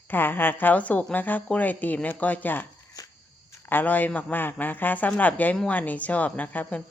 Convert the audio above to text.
ถ้าหากเขาสุกนะคะกล้วยตีบเนี่ยก็จะ อร่อยมากๆนะคะสำหรับยายม่วนนี่ชอบนะคะเพื่อน